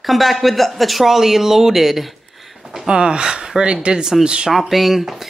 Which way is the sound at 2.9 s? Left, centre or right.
Right.